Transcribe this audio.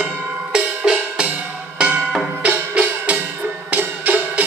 (no speech)